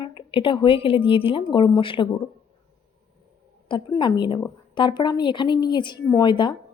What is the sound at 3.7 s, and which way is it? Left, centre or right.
A woman's voice, centre.